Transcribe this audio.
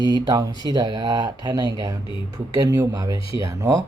ဒီတောင်ရှိတာက ထိုင်းနိုင်ငံ ဒီဖူကက်မြို့မှာပဲ ရှိတာနော်။